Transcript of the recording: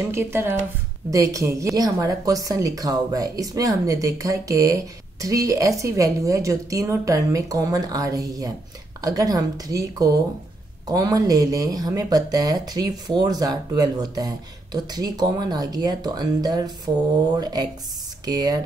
की तरफ। देखें, ये हमारा क्वेश्चन लिखा हुआ है। इसमें हमने देखा है कि 3 ऐसी वैल्यू है जो तीनों टर्म में कॉमन आ रही है। अगर हम 3 को कॉमन ले लें, हमें पता है 3 4 are 12 होता है, तो 3 कॉमन आ गया तो अंदर 4x²